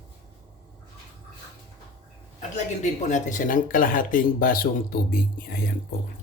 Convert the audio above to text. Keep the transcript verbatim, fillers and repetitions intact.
At lagyan din po natin siya ng kalahating basong tubig. Ayan po.